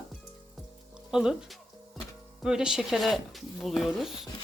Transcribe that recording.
Alıp böyle şekere buluyoruz.